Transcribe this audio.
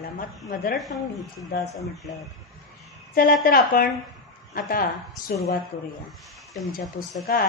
Mother tongue सुद्धा असं म्हटलं जातं. चला तर आपण आता सुरुवात करूया. तुमच्या पुस्तकात.